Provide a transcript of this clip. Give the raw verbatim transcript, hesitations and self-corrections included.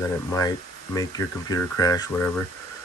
That it might make your computer crash, whatever.